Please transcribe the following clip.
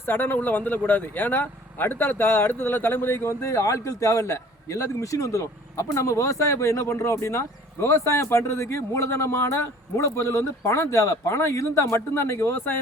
சடனாக உள்ள வந்துடக்கூடாது. ஏன்னா அடுத்த தலைமுறைக்கு வந்து ஆட்கள் தேவையில்லை, எல்லாத்துக்கும் மிஷின் வந்துடும். அப்போ நம்ம விவசாயம் இப்போ என்ன பண்ணுறோம் அப்படின்னா, விவசாயம் பண்ணுறதுக்கு மூலதனமான மூலப்பொருள் வந்து பணம் தேவை. பணம் இருந்தால் மட்டும்தான் இன்றைக்கி விவசாயம்.